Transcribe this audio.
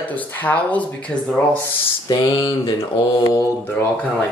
Those towels, because they're all stained and old, they're all kind of like